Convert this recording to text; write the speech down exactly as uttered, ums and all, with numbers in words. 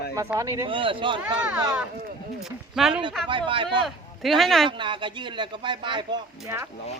มาซ้อนนี่ดิ เออซ่อนซ่อนซ่อน มาลุง แล้วก็ bye bye พ่อ ถือให้หน่อย ข้างหน้าก็ยื่นแล้วก็ bye bye พ่อ เดี๋ยว